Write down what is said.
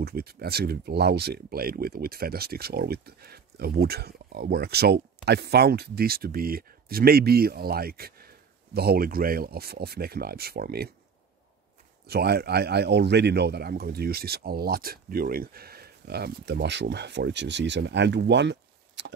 With actually lousy blade with feather sticks or with wood work. So I found this to be, this may be like the holy grail of neck knives for me. So I already know that I'm going to use this a lot during the mushroom foraging season. And one